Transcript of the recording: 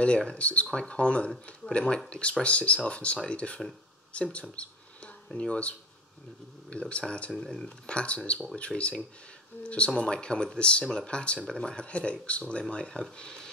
It's quite common, but it might express itself in slightly different symptoms. And yours we looked at, and the pattern is what we're treating. So someone might come with this similar pattern, but they might have headaches, or they might have